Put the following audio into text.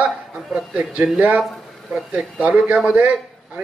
आणि प्रत्येक जिल्ह्यात, प्रत्येक तालुक्यामध्ये. आणि